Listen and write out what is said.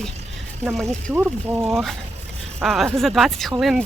На манікюр, бо за 20 хвилин.